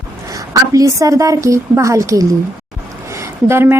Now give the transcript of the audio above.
आपली सरदारकी बहाल केली. दरम्यान.